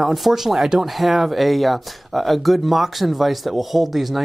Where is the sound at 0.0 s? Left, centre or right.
Centre.